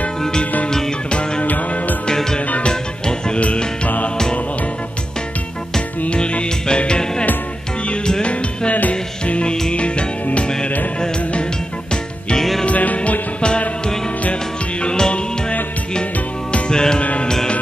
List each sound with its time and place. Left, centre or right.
0.7 s music: left
2.7 s music: left
6.0 s music: left
8.2 s music: left
12.4 s music: centre
12.6 s music: left
14.8 s music: left
16.7 s music: left